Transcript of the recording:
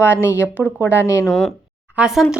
వారిని ఎప్పుడు కూడా నేను అసంతృప్తి.